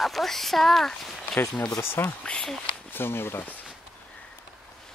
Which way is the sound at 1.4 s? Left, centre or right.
Left.